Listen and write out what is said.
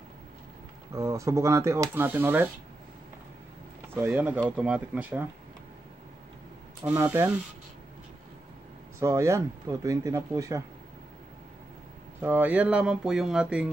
So, subukan natin, off natin ulit. So ayan, nag-automatic na siya. On natin. So ayan, 220 na po siya. So ayan lamang po yung ating